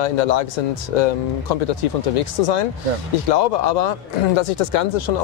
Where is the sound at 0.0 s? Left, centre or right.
Left.